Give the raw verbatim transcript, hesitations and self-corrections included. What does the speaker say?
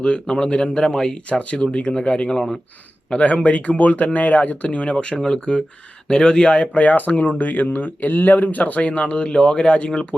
നമ്മൾ നിരന്തരമായി ചർച്ച ചെയ്തുകൊണ്ടിരിക്കുന്ന കാര്യങ്ങളാണ്. അദ്ദേഹം ഭരിക്കുമ്പോൾ തന്നെ രാജ്യത്ത് ന്യൂനപക്ഷങ്ങൾക്ക് നിരവധിയായ പ്രയാസങ്ങളുണ്ട് എന്ന് എല്ലാവരും ചർച്ച ചെയ്യുന്നതാണ്. ലോകരാജ്യങ്ങൾ.